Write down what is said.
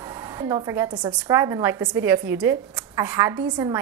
And don't forget to subscribe and like this video if you did. I had these in my